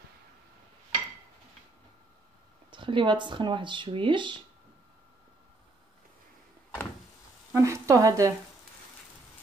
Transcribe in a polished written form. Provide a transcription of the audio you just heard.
تخليوها تسخن واحد شويش. غنحطوا هذا.